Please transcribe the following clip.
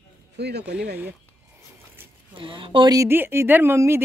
सुई तो कोनी भाई। और इधर मम्मी।